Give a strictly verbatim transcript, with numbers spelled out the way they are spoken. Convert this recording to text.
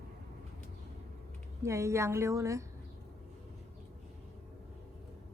ใหญ่อย่างเร็วเลย